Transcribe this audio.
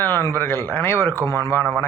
நண்பர்கள் அனைவருக்கும் அன்பான வணக்கம்.